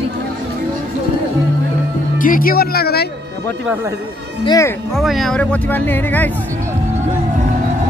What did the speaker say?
के गर्नु लाग्यो दाइ? बत्ती बाल्नु। ए अब यहाँ बत्ती बाल्ने होइन गाइस।